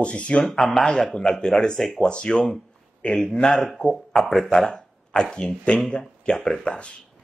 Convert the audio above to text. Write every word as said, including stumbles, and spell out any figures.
Oposición amaga con alterar esa ecuación. El narco apretará a quien tenga que apretar.